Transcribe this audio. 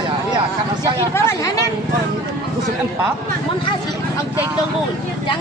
Iya, karena saya orang Dusun 4.